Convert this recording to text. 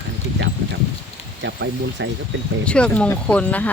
อันนี้ที่จับนะครับ จับไปมูลใส่ก็เป็นเปรต เชือกมงคลนะคะ